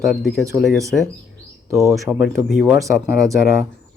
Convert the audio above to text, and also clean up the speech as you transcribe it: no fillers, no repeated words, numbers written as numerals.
দিকে চলে গেছে। তো সম্মানিত ভিউয়ার্স, আপনারা যারা